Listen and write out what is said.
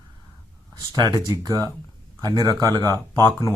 స్ట్రాటజిక్గా అన్ని రకాలుగా పాక్ను.